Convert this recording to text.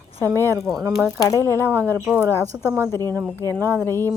செமையாக இருக்கும். நம்ம கடையிலலாம் வாங்குறப்போ ஒரு அசுத்தமாக தெரியும் நமக்கு. ஏன்னா அதில் ஈ.